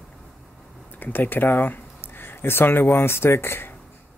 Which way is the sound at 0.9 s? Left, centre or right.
Left.